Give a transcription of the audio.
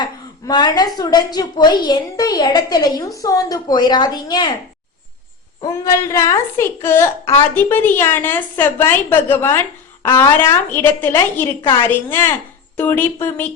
மனசுடைஞ்சு போய் எந்த இடத்துலயும் சோர்ந்து போயிடாதீங்க. உங்கள் ராசிக்கு அதிபதியான செவ்வாய் பகவான் 6ஆம் இடத்துல இருக்காருங்க. துடிப்பு.